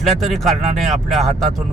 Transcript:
कुठल्या तरी कारणाने आपल्या हातातून.